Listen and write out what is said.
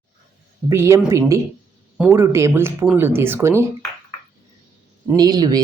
బియ్యం పిండి 3 టేబుల్ స్పూన్లు తీసుకొని నీళ్లు.